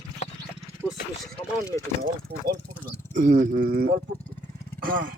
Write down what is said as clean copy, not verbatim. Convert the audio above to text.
সামান্য একটু, অল্প অল্প একটু। হুম হুম। অল্প একটু।